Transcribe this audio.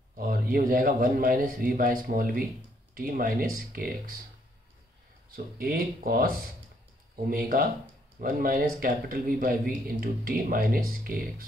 और ये हो जाएगा 1 minus v by small v t minus k x। So A cos omega 1 minus capital V by V into t minus k x।